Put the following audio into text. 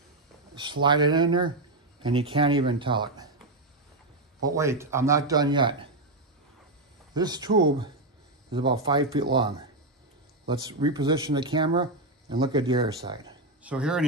Slide it in there, and you can't even tell it. But wait, I'm not done yet. This tube is about 5 feet long. Let's reposition the camera and look at the other side. So here on